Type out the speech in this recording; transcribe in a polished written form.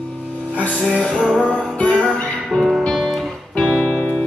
I said, oh God.